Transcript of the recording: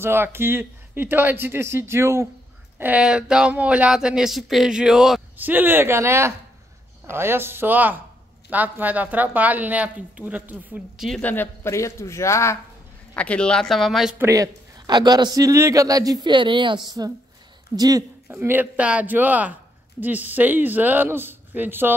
Aqui. Então a gente decidiu dar uma olhada nesse Peugeot. Se liga, né? Olha só. Vai dar trabalho, né? A pintura tudo fodida, né? Preto já. Aquele lá tava mais preto. Agora se liga na diferença de metade, ó. De 6 anos. A gente só